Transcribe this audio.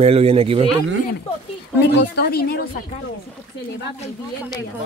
Melo viene aquí, ¿ves? Me costó dinero sacarlo, así que se le va el billete.